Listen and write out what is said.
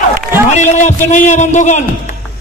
हमारी लड़ाई आपसे नहीं है बंधुगण।